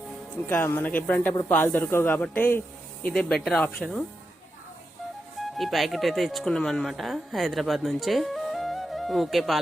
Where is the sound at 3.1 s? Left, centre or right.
Centre.